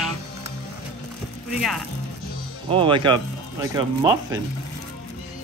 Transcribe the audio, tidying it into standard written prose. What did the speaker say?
What do you got? Oh, like a muffin.